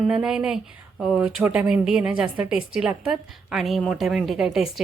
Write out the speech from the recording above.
नाही नाही, छोट्या भेंडी आहे ना जास्त टेस्टी लागतात आणि मोठ्या भेंडी काही टेस्टी.